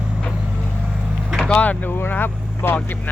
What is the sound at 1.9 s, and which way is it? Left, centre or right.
Vehicle, left.